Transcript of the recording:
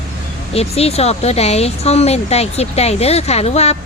FC ชอบตัวใดคอมเมนต์ใต้คลิปใดเด้อค่ะ หรือว่า